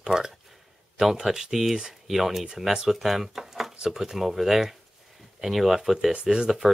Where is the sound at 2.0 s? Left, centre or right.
Centre.